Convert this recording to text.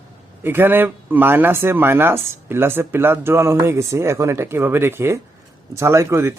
এখানে মাইনাসে মাইনাস, প্লাসে প্লাস জোড়ানো হয়ে গেছে। এখন এটাকে এভাবে রেখে ঝালাই করে দিতে।